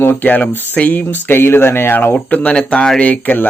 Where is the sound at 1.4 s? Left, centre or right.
Left.